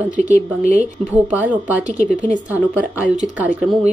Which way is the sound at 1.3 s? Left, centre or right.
Centre.